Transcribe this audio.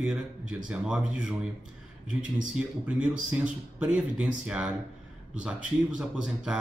Dia 19 de junho, a gente inicia o primeiro censo previdenciário dos ativos aposentados.